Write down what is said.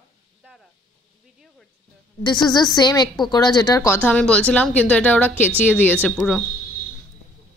This is the same egg pakora যেটার কথা আমি বলছিলাম, কিন্তু এটা ওরা কেচিয়ে দিয়েছে পুরো।